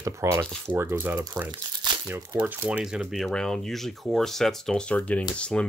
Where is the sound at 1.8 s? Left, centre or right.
Right.